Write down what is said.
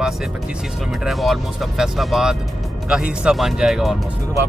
से 25-30 किलोमीटर है, वो ऑलमोस्ट अब फैसलाबाद का ही हिस्सा बन जाएगा ऑलमोस्ट, क्योंकि।